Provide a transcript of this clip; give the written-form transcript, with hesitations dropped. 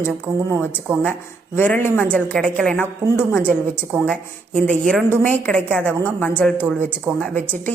கொஞ்சம் குங்குமம் வச்சுக்கோங்க. விரலி மஞ்சள் கிடைக்கலைன்னா குண்டு மஞ்சள் வச்சுக்கோங்க. இந்த இரண்டுமே கிடைக்காதவங்க மஞ்சள் தூள் வச்சுக்கோங்க. வச்சுட்டு